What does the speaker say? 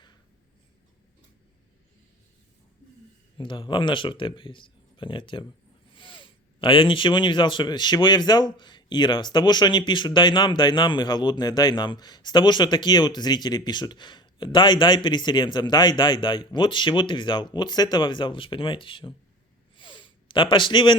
Да, главное, что в тебе есть понятие. А я ничего не взял. С чего я взял, Ира? С того, что они пишут: дай нам, дай нам, мы голодные, дай нам. С того, что такие вот зрители пишут: дай, дай переселенцам, дай, дай, дай. Вот с чего ты взял. Вот с этого взял, вы же понимаете, что. Да пошли вы.